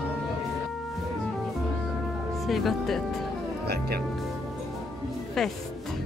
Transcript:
Ser gott ut. Verkligen. Fest.